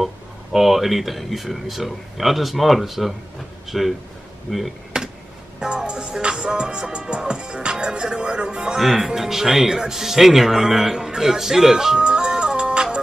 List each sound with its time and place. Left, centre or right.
0.0 s speech: centre
4.9 s a sound: right
5.6 s music: centre
8.7 s speech: centre
12.0 s music: right